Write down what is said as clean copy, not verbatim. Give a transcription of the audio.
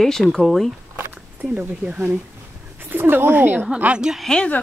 Coley. Stand over here, honey. Stand over here, honey. Your hands are